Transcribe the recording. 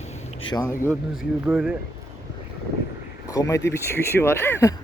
Şu anda gördüğünüz gibi böyle komedi bir çıkışı var.